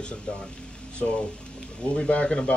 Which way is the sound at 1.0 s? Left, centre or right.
Left.